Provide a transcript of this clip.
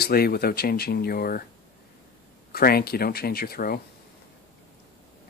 Without changing your crank, you don't change your throw.